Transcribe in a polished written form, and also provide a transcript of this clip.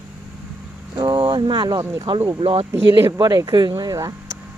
โอ้ย มารอบนี้เขารูปหล่อตีเล็บบ่ได้ครึ่งเลยวะ